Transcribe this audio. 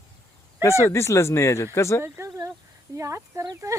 कसं दिसलंच नाही याच्यात कसं? कसं याच करायचं.